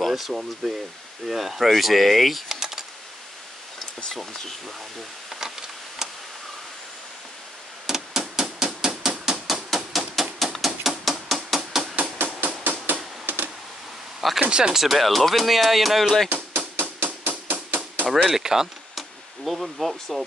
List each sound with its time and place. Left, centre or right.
0.0 s speech: centre
4.3 s speech: centre
5.3 s a sound: centre
7.8 s a sound: centre
9.8 s hammer: centre
12.2 s hammer: right
13.2 s a sound: right
14.5 s speech: centre
16.3 s hammer: right
18.0 s speech: centre